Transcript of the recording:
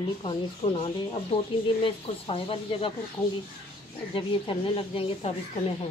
पानी इसको ना दे। अब 2-3 दिन मैं इसको साए वाली जगह पर रखूँगी, जब ये चलने लग जाएंगे तब इसको मैं।